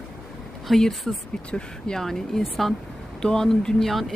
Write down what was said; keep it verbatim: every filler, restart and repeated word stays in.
Hayırsız bir tür yani insan doğanın, dünyanın.